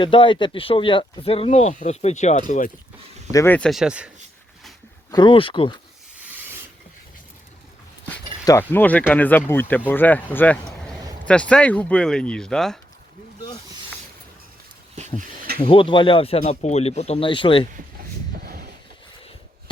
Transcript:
Дайте, пішов я зерно розпечатувати. Дивіться зараз кружку. Так, ножика не забудьте, бо вже. Це ж цей губили ніж, да? Ну, да. Год валявся на полі, потім знайшли.